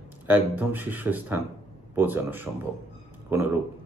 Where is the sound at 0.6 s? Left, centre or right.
Centre.